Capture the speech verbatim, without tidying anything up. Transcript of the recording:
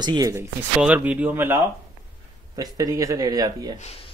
ये गई, इसको अगर वीडियो में लाओ तो इस तरीके से लेट जाती है।